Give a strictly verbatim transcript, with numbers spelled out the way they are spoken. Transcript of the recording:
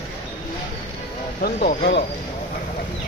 સંતોષ, હાલો.